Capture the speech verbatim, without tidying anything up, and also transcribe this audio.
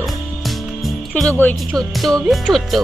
শুধু বলছি ছোট্ট অভি, ছোট্ট।